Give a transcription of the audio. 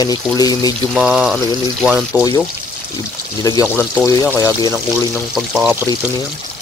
Yan kulay medyo ano yun, igwa ng toyo. Nilagyan ko ng toyo yan, kaya ganyan ang kulay ng pagpakaprito niyan.